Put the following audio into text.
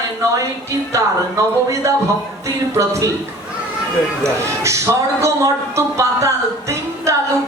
নয়টি তার নববিধা ভক্তির প্রতীক। স্বর্গ মর্ত পাতাল তিনটা লোক।